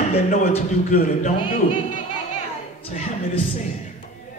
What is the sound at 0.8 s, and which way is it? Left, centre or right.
Speech, left.